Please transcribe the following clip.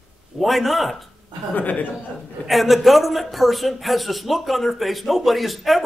Why not? And the government person has this look on their face. Nobody has ever